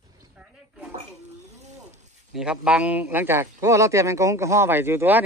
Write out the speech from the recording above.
นี่ครับ บังหลังจาก โอ้ เราเตรียมแอลกอฮอล์ไว้อยู่ตัว